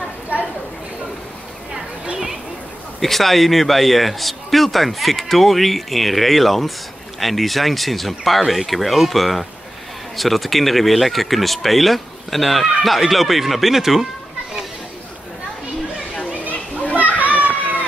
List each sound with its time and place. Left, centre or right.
3.0 s speech: centre
16.9 s children playing: right